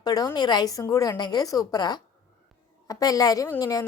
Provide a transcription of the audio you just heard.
പപ്പടവും ഈ റൈസും കൂടെ ഉണ്ടെങ്കിൽ സൂപ്പറാണ്. അപ്പോൾ എല്ലാവരും ഇങ്ങനെ ഒന്ന്